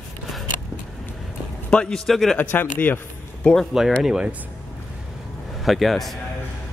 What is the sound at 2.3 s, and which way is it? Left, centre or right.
Speech, left.